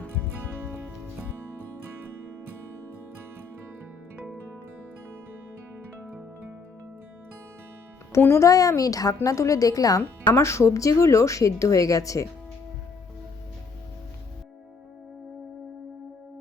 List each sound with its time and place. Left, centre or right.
0.6 s music: right
4.2 s music: right
8.2 s speech: left
8.4 s a woman's voice: left
10.3 s speech: left